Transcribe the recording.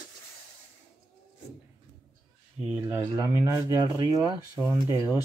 Y las láminas de arriba son de 2